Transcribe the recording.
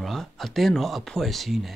အသင်းတော်အဖွဲ့အစည်းနဲ့။